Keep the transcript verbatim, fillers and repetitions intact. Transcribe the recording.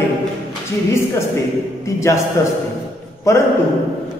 जी risk असते ती जास्त असते. परंतु.